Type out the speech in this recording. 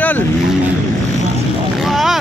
Idol.